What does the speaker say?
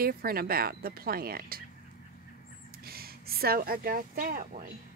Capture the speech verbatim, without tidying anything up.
Different about the plant. So I got that one.